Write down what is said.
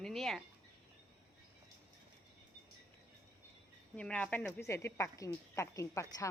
นี่เนี่ย นี่มะนาวแป้นดอกพิเศษที่ปักกิ่งตัดกิ่งปักชำ